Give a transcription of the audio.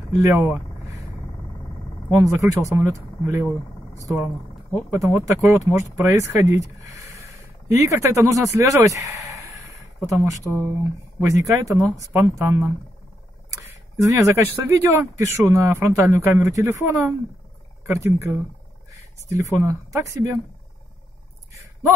Левого. Он закручивал самолет в левую сторону. Вот, поэтому вот такое вот может происходить. И как-то это нужно отслеживать, потому что возникает оно спонтанно. Извиняюсь за качество видео, пишу на фронтальную камеру телефона. Картинка с телефона так себе. Но